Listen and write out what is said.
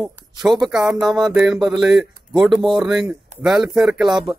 شبھ کامناواں دین بدلے good morning welfare club.